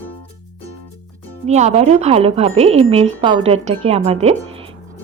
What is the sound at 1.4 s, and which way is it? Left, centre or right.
A woman's voice, right.